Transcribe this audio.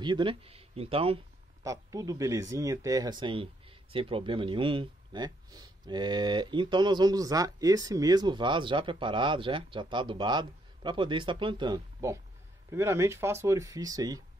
Né? Então tá tudo belezinha, terra sem problema nenhum, né? Então nós vamos usar esse mesmo vaso já preparado, já tá adubado, para poder estar plantando. Bom, primeiramente faça o orifício aí.